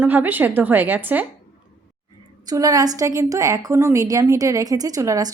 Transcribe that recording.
ভাবে সেদ্ধ হয়ে গেছে। চুলার আঁচটা কিন্তু এখনও মিডিয়াম হিটে রেখেছি। চুলার আঁচটা।